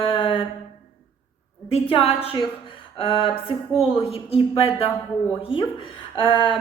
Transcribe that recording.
дитячих психологів і педагогів.